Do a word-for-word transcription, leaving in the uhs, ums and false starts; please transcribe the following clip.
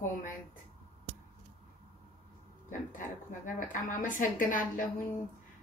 Comment ለምታደርጉት ነገር በጣም አመሰግናለሁኝ።